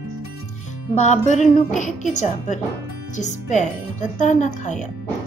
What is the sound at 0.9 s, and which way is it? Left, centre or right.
A woman's voice, centre.